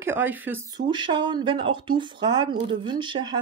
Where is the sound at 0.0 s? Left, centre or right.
Centre.